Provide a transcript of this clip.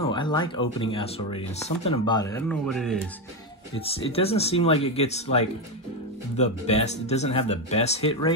I like opening Astral Radiance. Something about it. I don't know what it is. It doesn't seem like it gets like the best. It doesn't have the best hit rate.